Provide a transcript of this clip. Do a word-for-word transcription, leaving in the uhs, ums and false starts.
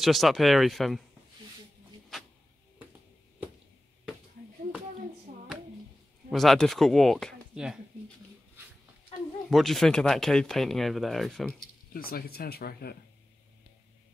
Just up here, Ethan. Can we go inside? Was that a difficult walk? Yeah. What do you think of that cave painting over there, Ethan? Looks like a tennis racket.